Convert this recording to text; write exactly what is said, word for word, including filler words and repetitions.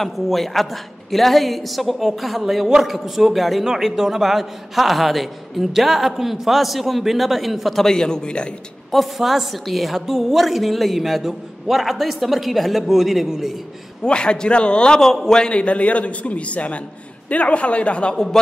Way caddahay. Ilaahay isaga oo ka hadlaya warka ku soo gaadhay noocii doonaba ha ahaadee, in jaa'akum faasiqun binaba'in fatabayanuu buu Ilaahay yidhi. Qof faasiqiye hadduu war idinla yimaado, war caddaysta markiiba hala boodina buu leeyahay. Waxaa jira labo waa inay dhallinyaradu isku miisaamaan. Dhinac waxaa la yidhaahdaa.